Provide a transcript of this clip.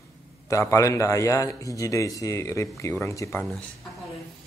Teu apaleun da aya hiji deui si Ripki urang Cipanas. Apaleun.